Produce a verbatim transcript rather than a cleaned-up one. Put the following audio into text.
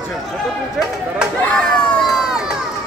Photo তুলছেন?